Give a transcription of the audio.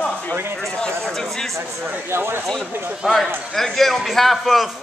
All right, and again, on behalf of